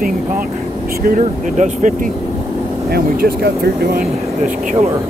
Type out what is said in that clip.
Steampunk scooter that does 50, and we just got through doing this killer